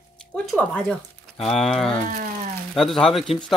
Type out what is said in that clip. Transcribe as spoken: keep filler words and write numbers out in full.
고추가 맞아. 아, 아. 나도 다음에 김치.